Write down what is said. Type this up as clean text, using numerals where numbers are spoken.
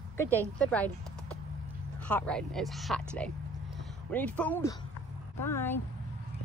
Good day, good ride. Hot ride. It's hot today. We need food. Bye.